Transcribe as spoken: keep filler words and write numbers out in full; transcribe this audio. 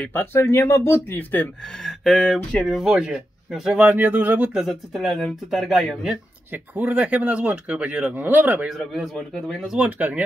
I patrzę, nie ma butli w tym, e, u siebie w wozie. No przeważnie duże butle za acetylenem tu targają, nie? Się kurde, chyba na złączkach będzie robił. No dobra, będzie zrobił na złączkach, to będzie na złączkach, nie?